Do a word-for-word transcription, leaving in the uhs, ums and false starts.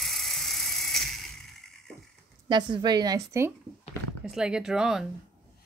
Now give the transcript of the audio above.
That's a very nice thing. It's like a drone.